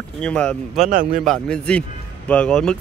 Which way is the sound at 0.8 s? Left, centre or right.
Right.